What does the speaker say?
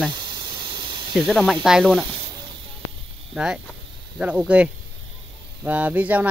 Này, xịt rất là mạnh tay luôn ạ. Đấy, rất là ok. Và video này.